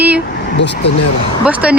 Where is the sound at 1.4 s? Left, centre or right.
Centre.